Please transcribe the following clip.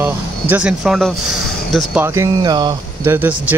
Just in front of this parking, there's this gym.